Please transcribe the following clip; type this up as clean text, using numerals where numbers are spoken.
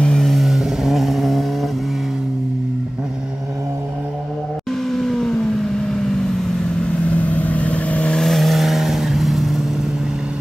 (no speech)